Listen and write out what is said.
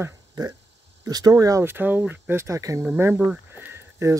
That the story I was told, best I can remember, is